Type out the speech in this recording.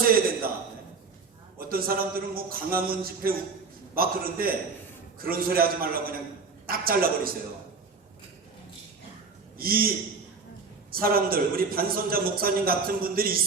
해야 된다. 어떤 사람들은 뭐 광화문 집회 막 그런데 그런 소리 하지 말라고 그냥 딱 잘라버리세요. 이 사람들, 우리 반선자 목사님 같은 분들이.